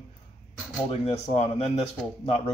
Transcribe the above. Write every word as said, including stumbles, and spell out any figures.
Holding this on, and then this will not rotate.